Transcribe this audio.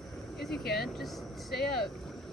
Yes, you can. Just stay up.